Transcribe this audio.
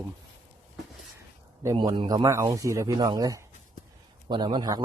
ได้หมุนเขามาเอาสิเลยพี่น้องเลย วันนั้นมันหัก